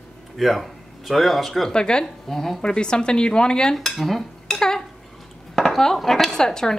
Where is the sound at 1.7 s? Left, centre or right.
Centre.